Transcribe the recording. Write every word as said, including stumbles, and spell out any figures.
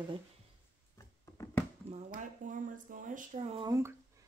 My wipe warmer's going strong.